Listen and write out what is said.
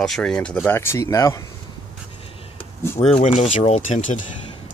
I'll show you into the back seat now. Rear windows are all tinted.